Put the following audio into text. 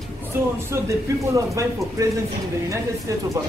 So the people who are vying for presidency in the United States of